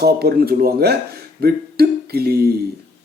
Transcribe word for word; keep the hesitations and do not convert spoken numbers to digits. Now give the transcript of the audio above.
ஹாப்பர்னு சொல்லுவாங்க, வெட்டுக்கிளி.